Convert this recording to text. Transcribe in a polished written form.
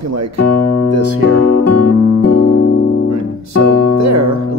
Like this here. Right? So there, it